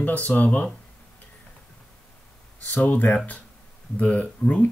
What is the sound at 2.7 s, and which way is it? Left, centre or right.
Speech, left.